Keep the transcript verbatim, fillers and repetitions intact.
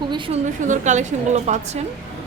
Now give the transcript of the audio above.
খুবই সুন্দর সুন্দর কালেকশনগুলো পাচ্ছেন।